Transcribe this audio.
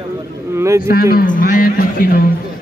नै जिते। सानो मायाको चिनो।